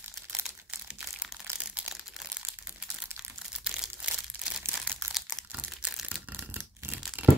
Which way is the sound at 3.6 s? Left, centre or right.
Centre.